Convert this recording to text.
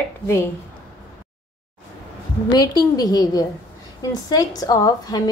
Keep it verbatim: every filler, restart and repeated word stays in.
Way. Mating behavior. Insects of